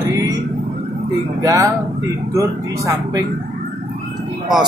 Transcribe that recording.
Tinggal tidur di samping.